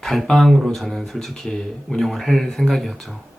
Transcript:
달빵으로 저는 솔직히 운영을 할 생각이었죠.